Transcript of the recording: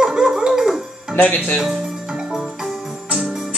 Negative.